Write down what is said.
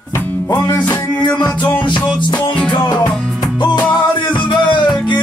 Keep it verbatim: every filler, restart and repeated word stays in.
Und wir singen im Atomschutzbunker. Hurra, diese Welt.